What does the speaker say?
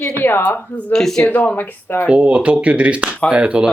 Öfkeli ya. Hızlı Kesin. öfkeli de olmak isterdim. Oo, Tokyo Drift. Evet, olabilir.